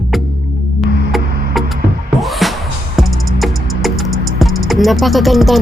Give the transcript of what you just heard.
Napakaganda.